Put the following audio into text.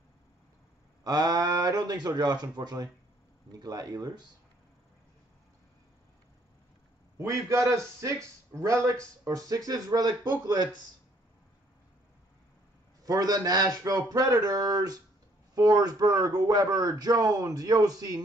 I don't think so, Josh, unfortunately. Nikolaj Ehlers. We've got a six relics or sixes relic booklets for the Nashville Predators. Forsberg, Weber, Jones, Josi,